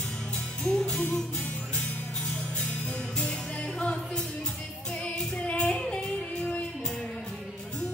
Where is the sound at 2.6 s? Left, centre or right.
Left.